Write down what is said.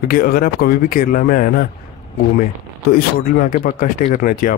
क्योंकि अगर आप कभी भी केरला में आए ना घूमे तो इस होटल में आके पक्का स्टे करना चाहिए।